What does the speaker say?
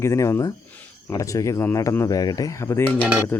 ഇതിനെ ഒന്ന് അടച്ചു വയ്ക്കുക. ഇത് നന്നായിട്ടൊന്ന് വേകട്ടെ. അപ്പോൾ ഇത് ഞാനെടുത്ത്.